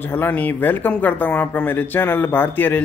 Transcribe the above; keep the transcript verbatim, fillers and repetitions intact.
Jhalani welcome करता हूं आपका मेरे चैनल भारतीय रेल।